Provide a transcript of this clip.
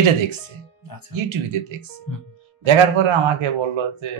এটা দেখছে, ইউটিউবে দেখছে। দেখার পরে আমাকে বললো যে।